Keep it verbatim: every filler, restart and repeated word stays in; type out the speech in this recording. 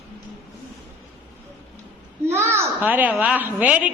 નવ. અરે વાહ, વેરી.